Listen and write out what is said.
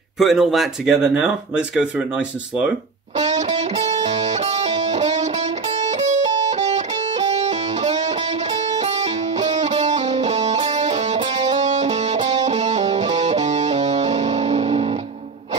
Putting all that together now, let's go through it nice and slow.